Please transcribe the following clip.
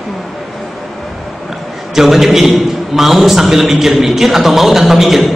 Jawabannya begini, mau sambil mikir-mikir atau mau tanpa mikir?